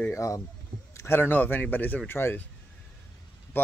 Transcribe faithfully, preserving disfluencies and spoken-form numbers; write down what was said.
Um, I don't know if anybody's ever tried it.